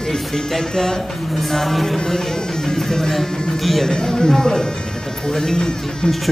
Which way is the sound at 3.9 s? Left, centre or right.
Centre.